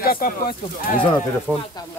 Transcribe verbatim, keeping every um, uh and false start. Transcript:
Oza na telefone.